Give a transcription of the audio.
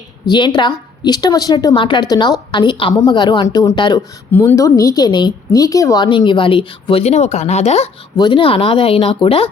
ఏంట్రా ఇష్టం వచ్చినట్టు మాట్లాడుతున్నావు అని అమ్మమ్మ గారు అంటూ ఉంటారు. ముందు నీకే వార్నింగ్ ఇవ్వాలి. వదిన ఒక అనాథ, వదిన అనాథ అయినా కూడా.